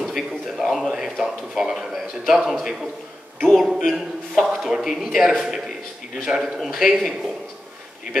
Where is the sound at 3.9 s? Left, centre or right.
Centre.